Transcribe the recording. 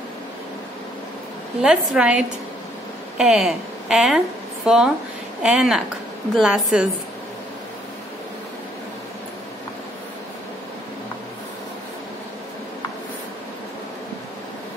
Let's write E. E for enak, glasses.